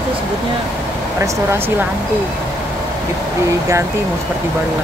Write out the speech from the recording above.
Itu sebutnya restorasi lampu, diganti mau seperti baru.